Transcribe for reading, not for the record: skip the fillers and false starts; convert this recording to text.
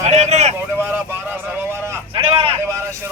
11.5, 11.75, 12, 12.25, 12.5. 1250.